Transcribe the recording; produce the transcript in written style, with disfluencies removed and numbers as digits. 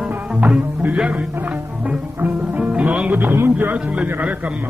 Tijani. Maxangu dugumun diga sulle ɲaxare kamma.